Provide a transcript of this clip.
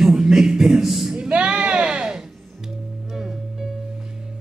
You will make things. Amen.